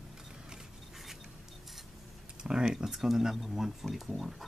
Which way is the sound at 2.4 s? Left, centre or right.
Centre.